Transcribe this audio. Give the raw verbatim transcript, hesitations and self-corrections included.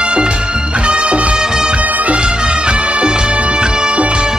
(no speech)